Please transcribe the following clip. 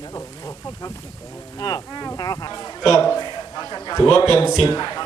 ก็ ถือว่าเป็นสิทธิ์